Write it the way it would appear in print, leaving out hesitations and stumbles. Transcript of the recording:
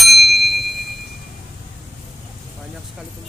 Banyak sekali.